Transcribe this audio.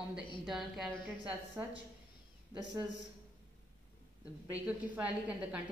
The internal carotids as such. This is the brachiocephalic and the